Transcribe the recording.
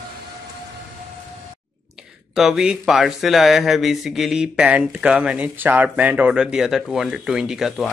तो अभी एक पार्सल आया है बेसिकली पैंट का। मैंने 4 पैंट ऑर्डर दिया था 220 का, तो।